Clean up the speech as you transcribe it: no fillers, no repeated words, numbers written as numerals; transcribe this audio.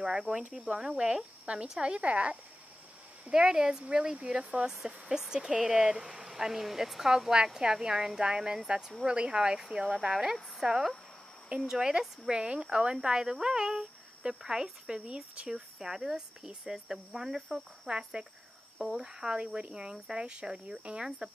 You are going to be blown away, let me tell you that. There it is, really beautiful, sophisticated. I mean, it's called Black Caviar and Diamonds. That's really how I feel about it. So enjoy this ring. Oh, and by the way, the price for these two fabulous pieces, the wonderful classic old Hollywood earrings that I showed you and the